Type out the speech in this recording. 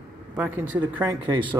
Back into the crankcase.